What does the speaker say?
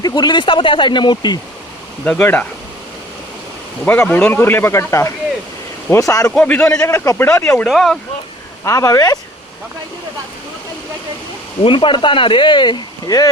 ती कुर्ली दिसता बघ त्या साईडने मोठी दगडा. हो बघा, बुडून कुर्ले पकडता. हो, सारखो भिजवून याच्याकडे कपडत एवढं. हा भावेश, ऊन पडता ना रे. ये.